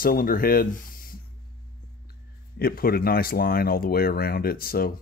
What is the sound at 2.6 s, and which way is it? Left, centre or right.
Speech, left.